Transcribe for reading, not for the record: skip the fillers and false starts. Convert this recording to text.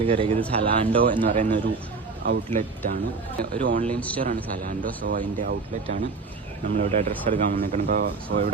കയറിയത് സലാൻഡോ എന്ന് പറയുന്ന ഒരു ഔട്ട്ലെറ്റാണ്. ഒരു ഓൺലൈൻ സ്റ്റോറാണ് സലാൻഡോ. സോ അതിന്റെ ഔട്ട്ലെറ്റാണ് നമ്മളിവിടെ ഡ്രസ്സ് എടുക്കാൻ വന്നേക്കുന്നത്. സോ ഇവിടെ.